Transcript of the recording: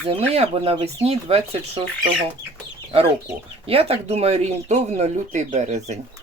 Зими або навесні 26-го року. Я так думаю, орієнтовно лютий-березень.